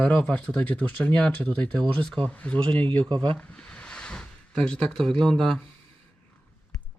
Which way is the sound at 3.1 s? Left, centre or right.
Right.